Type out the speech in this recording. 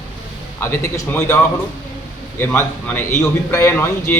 আগে থেকে সময় দেওয়া হলো, এর মানে এই অভিপ্রায়ে নয় যে।